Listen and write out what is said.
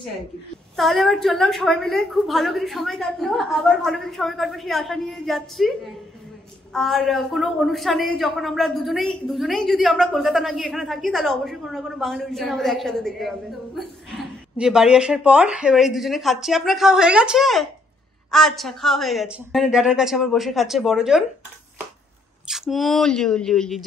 তাহলে আবার চললাম সবাই মিলে, খুব ভালো কিছু সময় কাটলো, আবার ভালো কিছু সময় কাটবো সেই আশা নিয়ে যাচ্ছি। আর কোনো অনুষ্ঠানে যখন আমরা দুজনেই যদি আমরা কলকাতা না গিয়ে এখানে থাকি, তাহলে অবশ্যই কোনো না কোনো বাঙালি অনুষ্ঠানে আমাদের একসাথে দেখতে পাবে। যে বাড়ি আসার পর এবার এই দুজনে খাচ্ছে। আপনার খাওয়া হয়ে গেছে? আচ্ছা, খাওয়া হয়ে গেছে। এখানে ডাটার কাছে আবার বসে খাচ্ছে বড়জন।